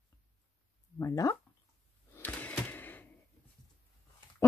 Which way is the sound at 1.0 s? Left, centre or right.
Left.